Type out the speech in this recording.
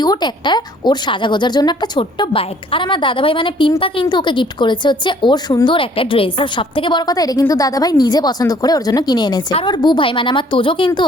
Cute একটা ওর সাজা গোজার জন্য একটা ছোট্ট ব্যাগ। আর আমার দাদাভাই মানে পিম্পা কিন্তু ওকে গিফট করেছে হচ্ছে ওর সুন্দর একটা ড্রেস। আর সব থেকে বড় কথা, এটা কিন্তু দাদাভাই নিজে পছন্দ করে ওর জন্য কিনে এনেছে। আর ওর বু ভাই মানে আমার তোজো কিন্তু